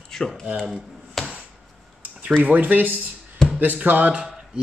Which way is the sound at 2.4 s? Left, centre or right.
Right.